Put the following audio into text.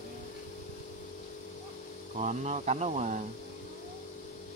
Còn nó cắn đâu mà.